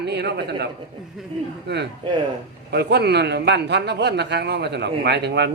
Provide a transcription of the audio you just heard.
นี่เนาะว่าซั่นดอก เออ เออ ข่อยคนนั่นบ้านท่อนนะเพิ่นนะครับเนาะว่าซั่นดอกหมายถึงว่า